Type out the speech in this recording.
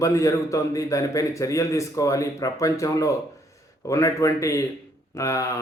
ఇబ్బంది జరుగుతోంది, దానిపైన చర్యలు తీసుకోవాలి. ప్రపంచంలో ఉన్నటువంటి